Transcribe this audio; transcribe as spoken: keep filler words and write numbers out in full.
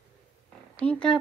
Peekaboo.